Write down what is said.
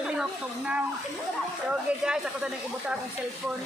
Lihok tugnaw. So, okay guys, ako sa nang ibuta akong cellphone.